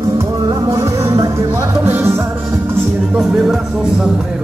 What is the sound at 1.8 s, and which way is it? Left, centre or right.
Music, right.